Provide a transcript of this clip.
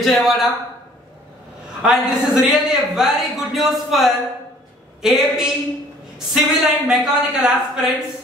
Vijayawada. And this is really a very good news for AP civil and mechanical aspirants.